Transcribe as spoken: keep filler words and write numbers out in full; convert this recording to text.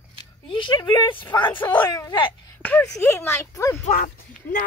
You should be responsible for your pet. Percy ate my flip-flop. No.